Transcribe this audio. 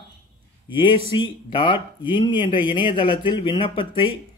.ac.in என்ற இணையதளத்தில் விண்ணப்பத்தை.